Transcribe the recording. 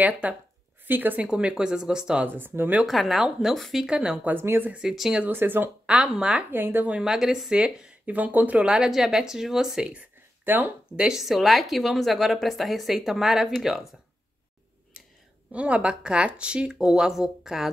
Dieta fica sem comer coisas gostosas. No meu canal não fica não. Com as minhas receitinhas vocês vão amar e ainda vão emagrecer e vão controlar a diabetes de vocês. Então, deixe seu like e vamos agora para esta receita maravilhosa. Um abacate ou avocado.